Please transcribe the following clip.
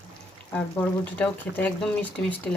আর বরবটিটাও খেতে একদম মিষ্টি মিষ্টি।